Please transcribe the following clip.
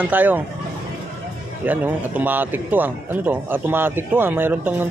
Tayo. Yan oh, automatic to ah. Ano to? Automatic to ah. Mayroon tong